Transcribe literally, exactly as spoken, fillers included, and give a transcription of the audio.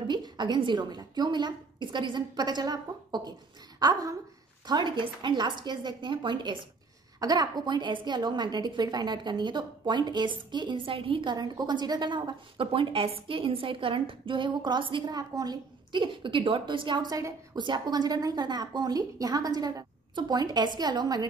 भी again zero मिला। क्यों मिला, इसका रीजन पता चला आपको? ओके, अब हम third case and last case देखते हैं, पॉइंट एस। अगर आपको पॉइंट एस के along magnetic field find out करनी है तो पॉइंट एस के इनसाइड ही करंट को कंसीडर करना होगा, और पॉइंट एस के इनसाइड करंट जो है वो क्रॉस दिख रहा है आपको ओनली, ठीक है, क्योंकि डॉट तो इसके आउटसाइड है, उससे आपको कंसीडर नहीं करना है, आपको ओनली यहाँ कंसीडर करना है। So point S के अलोंग मैग्नेटिक।